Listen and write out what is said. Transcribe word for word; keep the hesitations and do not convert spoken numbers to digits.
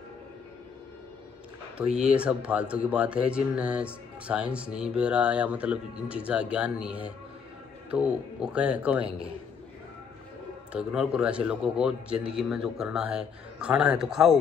तो ये सब फालतू की बात है, जिन साइंस नहीं बेरा या मतलब इन चीज़ा ज्ञान नहीं है तो वो कह कहेंगे। तो इग्नोर करो ऐसे लोगों को। ज़िंदगी में जो करना है, खाना है तो खाओ।